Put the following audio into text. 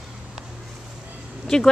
Did you